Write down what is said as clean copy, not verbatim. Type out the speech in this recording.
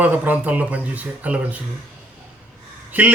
ప్రాంతాల్లో పనిచేసే అలవెన్సులు, హిల్.